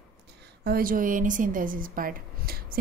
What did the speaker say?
હવે જોઈએ એની synthesis part.